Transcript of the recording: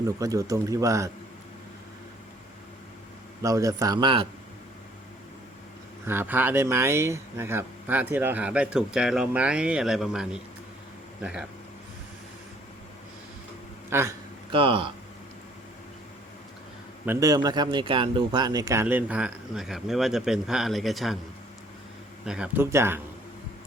นุกก็อยู่ตรงที่ว่า เราจะสามารถ หาพระได้ไหมนะครับ พระที่เราหาได้ถูกใจเราไหมอะไรประมาณนี้ นะครับ อ่ะก็ เหมือนเดิมนะครับในการดูพระในการเล่นพระนะครับ ไม่ว่าจะเป็นพระอะไรก็ช่าง นะครับ ทุกอย่าง